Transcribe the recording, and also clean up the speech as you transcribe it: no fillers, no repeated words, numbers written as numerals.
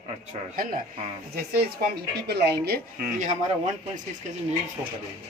अच्छा, है ना। हाँ। जैसे इसको हम ईपी पे लाएंगे तो ये हमारा 1.6 kg needle show करेगा।